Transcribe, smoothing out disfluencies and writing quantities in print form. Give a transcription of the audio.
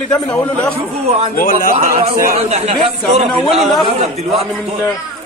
ده من أوله لاخره. وهو اللي هبدأ. لسه من أوله لاخره يعني من.